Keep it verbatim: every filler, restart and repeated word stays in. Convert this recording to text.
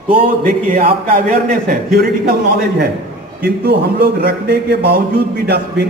तो देखिए, आपका अवेयरनेस है, थियोरेटिकल नॉलेज है, किंतु हम लोग रखने के बावजूद भी डस्टबिन।